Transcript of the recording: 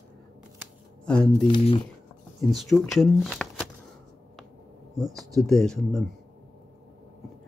And the instructions. What's the date on them?